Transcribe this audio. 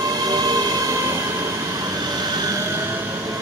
(no speech)